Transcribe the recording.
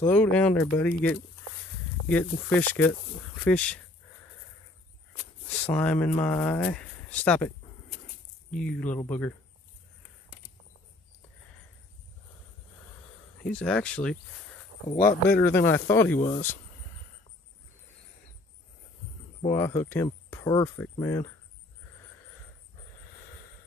Slow down there, buddy. Getting fish gut, fish slime in my eye. Stop it, you little booger. He's actually a lot better than I thought he was. Boy, I hooked him perfect, man.